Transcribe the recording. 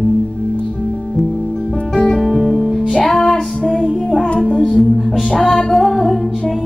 Shall I stay here at the zoo, or shall I go and change?